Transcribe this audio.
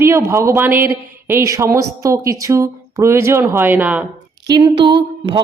যদিও ভগবানের এই সমস্ত কিছু প্রয়োজন হয় না, কিন্তু।